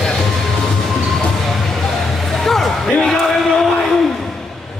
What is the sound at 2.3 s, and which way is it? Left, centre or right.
Basketball bounce, centre.